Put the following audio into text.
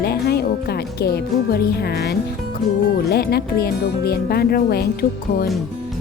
และให้โอกาสแก่ผู้บริหาร ครูและนักเรียนโรงเรียนบ้านระแว้งทุกคน